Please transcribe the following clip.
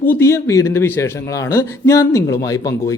പുതിയ വീടിന്റെ വിശേഷങ്ങളാണ് ഞാൻ നിങ്ങളുമായി പങ്കുവയ്ക്കുന്നത്.